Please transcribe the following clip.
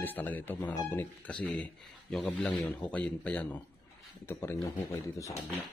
Talaga ito mga kabunit kasi yung kabilang yon hukayin pa yan, oh. Ito pa rin yung hukay dito sa kabila.